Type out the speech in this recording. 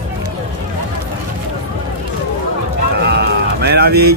Ah, meraviglia.